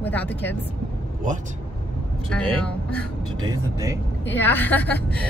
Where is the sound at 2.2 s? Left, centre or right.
Centre.